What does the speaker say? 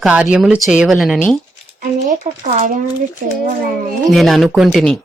కార్యములు చేయవలెనని అనేక కార్యములు చేయవలెనని నేను అనుకొంటిని.